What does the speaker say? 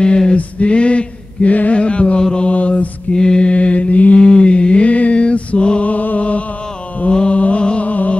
Esti και προσκυνήσω.